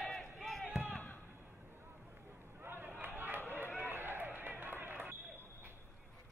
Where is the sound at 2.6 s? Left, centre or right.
Right.